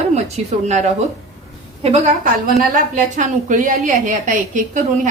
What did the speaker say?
मच्छी सोडणार आहोत. हे बघा, कालवणाला आपल्या छान उकळी आली आहे. आता एक एक करून ह्या